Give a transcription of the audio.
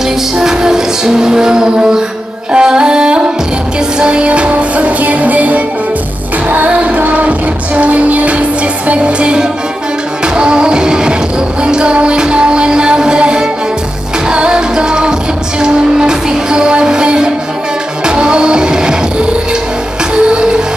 Make sure that you know I make it so you won't forget it. I'm gonna get you when you least expect it. Oh, you ain't going nowhere now that I'm gonna get you with my secret weapon. Oh, down.